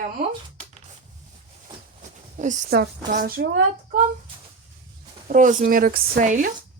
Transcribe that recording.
Ось така жилетка. Розмір XL.